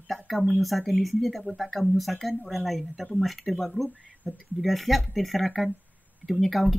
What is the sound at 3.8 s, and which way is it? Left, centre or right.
Speech, right.